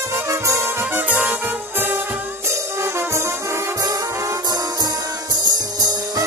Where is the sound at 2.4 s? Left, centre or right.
Right.